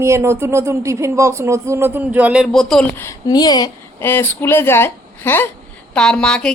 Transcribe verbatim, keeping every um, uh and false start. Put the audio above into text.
নিয়ে নতুন নতুন টিফিন বক্স, নতুন নতুন জলের বোতল নিয়ে স্কুলে যায়, হ্যাঁ, তার মাকে।